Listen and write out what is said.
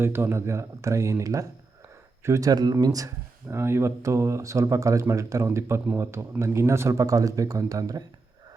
ಅನ್ನೋದು ಆ ಥರ ಏನಿಲ್ಲ. ಫ್ಯೂಚರ್ ಮೀನ್ಸ್ ಇವತ್ತು ಸ್ವಲ್ಪ ಕಾಲೇಜ್ ಮಾಡಿರ್ತಾರೆ ಒಂದು 20-30, ನನಗೆ ಇನ್ನೂ ಸ್ವಲ್ಪ ಕಾಲೇಜ್ ಬೇಕು ಅಂತಂದರೆ.